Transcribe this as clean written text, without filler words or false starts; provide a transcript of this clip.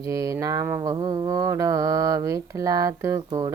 तुझे नाम बहु गोड, विठ्ठला तू कोड.